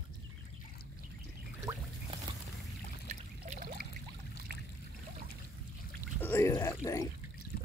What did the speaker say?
Look at that thing.